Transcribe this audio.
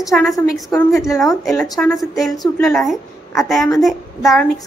छान असं मिक्स करून घेतलेलं आहोत. याला छान असं तेल सुटलेलं आहे. आता यामध्ये डाळ मिक्स.